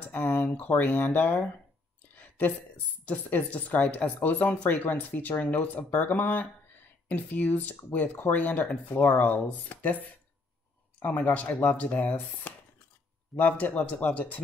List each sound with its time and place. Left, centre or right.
0.0 s speech: left
2.1 s a sound: left
3.1 s speech: left
11.5 s speech: left